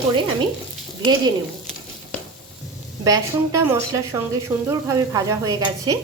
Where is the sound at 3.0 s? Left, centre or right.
Centre.